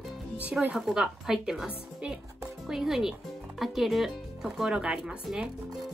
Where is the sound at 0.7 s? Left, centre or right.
Centre.